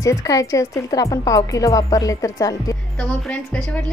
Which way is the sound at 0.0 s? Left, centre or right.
Left.